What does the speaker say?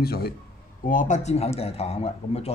水，咁我筆尖肯定係淡嘅，咁啊再。